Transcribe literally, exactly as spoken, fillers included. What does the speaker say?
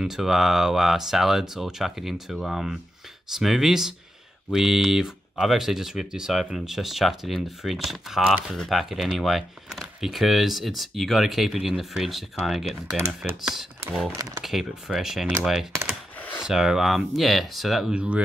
Into our uh, salads or chuck it into um, smoothies. We've I've actually just ripped this open and just chucked it in the fridge, half of the packet anyway, because it's you got to keep it in the fridge to kind of get the benefits or keep it fresh anyway. So um, yeah, so that was really.